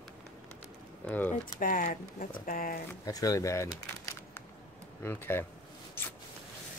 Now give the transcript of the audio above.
Oh. That's bad. That's bad. That's really bad. Okay.